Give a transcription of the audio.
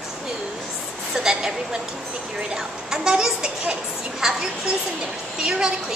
clues so that everyone can figure it out. And that is the case. You have your clues in there. Theoretically,